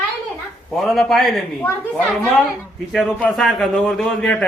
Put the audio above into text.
पाहिले ना? पोराला पाहिलं मी. पोर दिसायला पोराला मग तिच्या रूपासारखा नवरदेवच भेटाय.